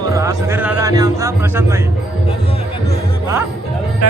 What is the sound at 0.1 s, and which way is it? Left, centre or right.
A man's voice, centre.